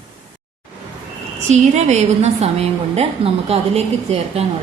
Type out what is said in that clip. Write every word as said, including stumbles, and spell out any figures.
ചീര വേവുന്ന സമയം കൊണ്ട് നമുക്ക് അതിലേക്ക് ചേർക്കാനുള്ള